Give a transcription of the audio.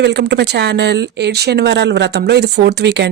Welcome to my channel. 7 శనివారాల వ్రతంలో ఇది 4th week.